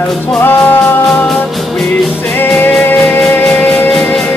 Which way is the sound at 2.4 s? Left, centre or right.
Left.